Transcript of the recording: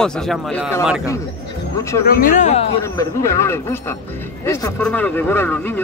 Se llama la marca? Pero Muchos niños mira. No quieren verdura, no les gusta. De esta forma lo devoran los niños.